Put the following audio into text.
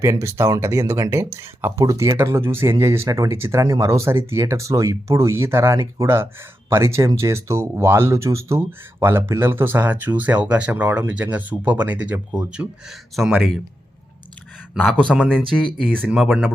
అనిపిస్తూ ఉంటుంది. ఎందుకంటే అప్పుడు థియేటర్లో చూసి ఎంజాయ్ చేసినటువంటి చిత్రాన్ని మరోసారి థియేటర్స్లో ఇప్పుడు ఈ తరానికి కూడా పరిచయం చేస్తూ, వాళ్ళు చూస్తూ, వాళ్ళ పిల్లలతో సహా చూసే అవకాశం రావడం నిజంగా సూపర్బ్ అని అయితే చెప్పుకోవచ్చు. సో మరి నాకు సంబంధించి ఈ సినిమా పడినప్పుడు.